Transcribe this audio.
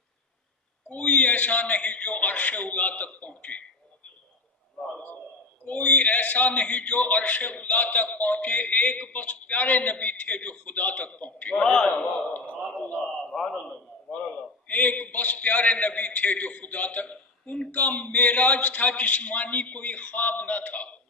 कोई ऐसा नहीं जो अर्श उला तक पहुँचे, कोई ऐसा नहीं जो अर्श उला तक पहुँचे, एक बस प्यारे नबी थे जो खुदा तक पहुँचे। एक बस प्यारे नबी थे जो खुदा तक। उनका मेराज था जिस्मानी, कोई ख्वाब न था।